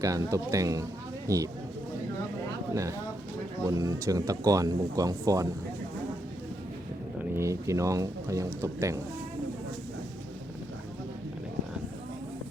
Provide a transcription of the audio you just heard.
การตกแต่งหีบ นะ บนเชิงตะกอนบนกองฟอน ตอนนี้พี่น้องเขายังตกแต่ง ในงาน